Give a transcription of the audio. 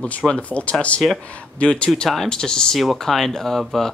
We'll just run the full test here. Do it 2 times just to see what kind of